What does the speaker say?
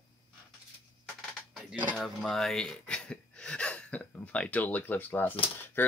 I do have my my Total Eclipse glasses.